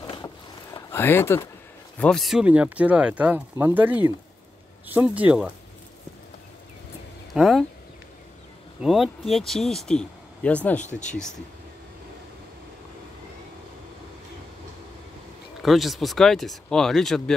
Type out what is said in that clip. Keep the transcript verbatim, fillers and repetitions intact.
А этот вовсю меня обтирает, а? Мандарин. В чем дело? А? Вот я чистый. Я знаю, что ты чистый. Короче, спускайтесь. О, Ричард бегает.